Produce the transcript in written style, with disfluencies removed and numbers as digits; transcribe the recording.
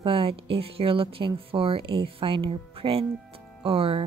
But if you're looking for a finer print or